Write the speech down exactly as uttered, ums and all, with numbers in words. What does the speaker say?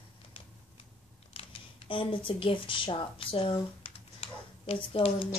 And it's a gift shop, so let's go in there.